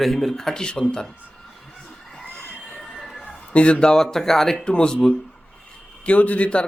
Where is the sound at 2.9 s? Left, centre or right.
Centre.